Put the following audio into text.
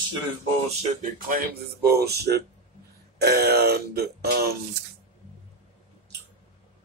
Shit is bullshit. Their claims is bullshit. And